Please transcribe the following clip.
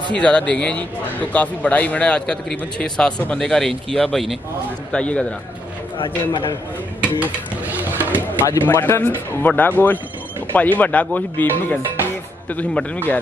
ही ज़्यादा देंगे जी। तो काफ़ी बड़ा इवेंट है आज का, तकरीबन 600-700 बंदे का अरेंज किया भाई ने। बताइएगा ज़रा। आज मटन बीफ। आज मटन ਵੱਡਾ ਗੋਸ਼ਤ। ਭਾਜੀ, ਵੱਡਾ ਗੋਸ਼ਤ ਬੀਫ ਨੂੰ ਕਹਿੰਦੇ ਤੇ ਤੁਸੀਂ ਮਟਨ ਵੀ ਕਹਿ।